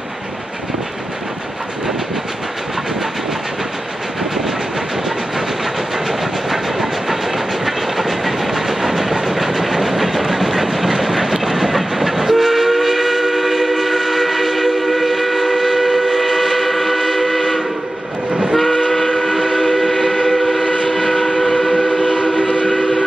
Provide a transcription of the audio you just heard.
(no speech)